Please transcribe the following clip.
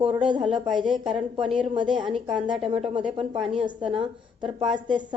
कोरडं झालं पाहिजे, कारण पनीरमध्ये आणि कांदा टोमॅटोमध्ये पण पाणी असतं ना, तर 5 ते 6.